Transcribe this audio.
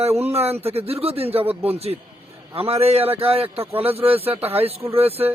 উন্নয়ন থেকে দীর্ঘদিন যাবৎ বঞ্চিত। আমার এই এলাকায় একটা কলেজ রয়েছে, একটা হাই স্কুল রয়েছে।